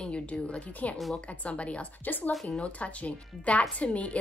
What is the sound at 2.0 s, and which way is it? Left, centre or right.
Speech, left.